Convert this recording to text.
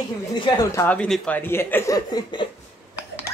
उठा भी नहीं पा रही है।